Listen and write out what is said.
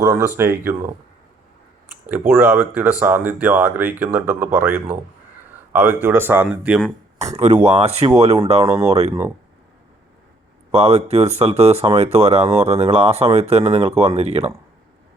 തുറന്ന് സ്നേഹിക്കുന്നു, എപ്പോഴും ആ വ്യക്തിയുടെ സാന്നിധ്യം ആഗ്രഹിക്കുന്നുണ്ടെന്ന് പറയുന്നു, ആ വ്യക്തിയുടെ സാന്നിധ്യം ഒരു വാശി പോലെ ഉണ്ടാവണമെന്ന് പറയുന്നു. അപ്പോൾ ആ വ്യക്തി ഒരു സ്ഥലത്ത് സമയത്ത് വരാമെന്ന് പറഞ്ഞാൽ നിങ്ങൾ ആ സമയത്ത് തന്നെ നിങ്ങൾക്ക് വന്നിരിക്കണം.